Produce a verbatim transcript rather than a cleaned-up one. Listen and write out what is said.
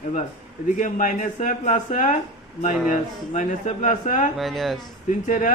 এবার এদিকে মাইনাসে প্লাসে মাইনাস, মাইনাসে প্লাসে মাইনাস। তিন চার।